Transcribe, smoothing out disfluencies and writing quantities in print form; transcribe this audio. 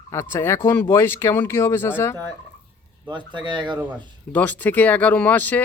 আচ্ছা, এখন বয়স কেমন কি হবে চাচা? 10 থেকে 11 মাস। 10 থেকে 11 মাসে।